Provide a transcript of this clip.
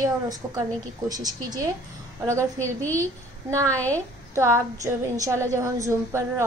और उसको करने की कोशिश कीजिए। और अगर फिर भी ना आए तो आप जब इंशाल्लाह जब हम ज़ूम पर।